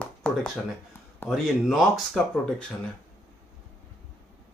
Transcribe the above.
Protection है और ये नॉक्स का प्रोटेक्शन है।